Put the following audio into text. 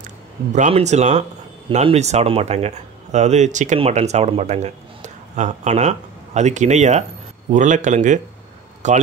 பிராமின்ஸ்லாம் non veg சாப்பிட மாட்டாங்க, அதாவது சிக்கன் மட்டன் சாப்பிட மாட்டாங்க. ஆனால் அதுக்கு இணையாக உருளைக்கிழங்கு,